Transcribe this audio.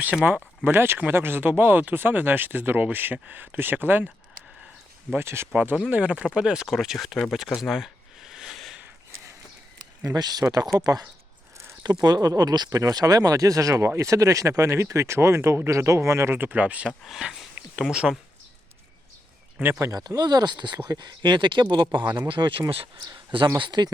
Всіма болячками так вже задовбало, тут сам не знаєш, що ти здоровище. Тут ще клен. Бачиш, падло. Ну, мабуть, пропаде скоро, чи хто, я батька знає. Бачиш, отак хопа. Тупо одлушпинилось. Але молодець, зажило. І це, до речі, напевне, відповідь, чого він дуже довго в мене роздуплявся. Тому що непонятно. Ну, зараз ти слухай. І не таке було погано. Може, його чимось замастити.